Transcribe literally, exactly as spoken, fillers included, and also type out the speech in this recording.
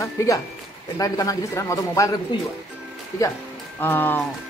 ठीक गया, pen drive लेकाना जिनिस कना, नोआ दो मोबाइल रे गुतुई हुआ, ठीक गया।